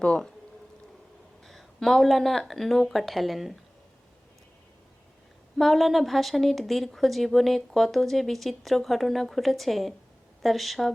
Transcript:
মাওলানা নৌকা ঠেলেন। মাওলানা ভাসানীর দীর্ঘ জীবনে কত যে বিচিত্র ঘটনা ঘটেছে তার সব।